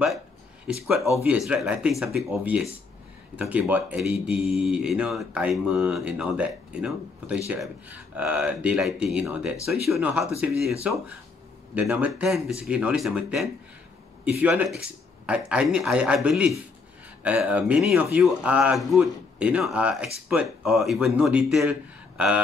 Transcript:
But it's quite obvious, right? Lighting something obvious. You're talking about LED, timer and all that, potential daylighting and all that. So you should know how to save energy. So the number 10, basically knowledge number 10, if you are not, I believe many of you are good, are expert or even no detail.